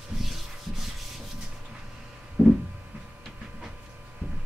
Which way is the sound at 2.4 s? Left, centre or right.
Right.